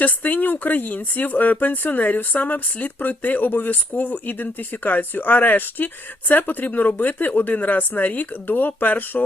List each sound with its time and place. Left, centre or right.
0.0 s speech: left